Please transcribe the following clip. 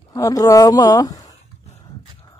Ah, drama.